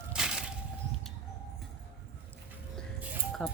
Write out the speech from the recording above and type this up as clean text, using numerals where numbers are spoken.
ขอบ